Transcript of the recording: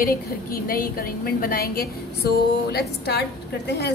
मेरे घर की नई एक अरेंजमेंट बनाएंगे। So let's start करते हैं।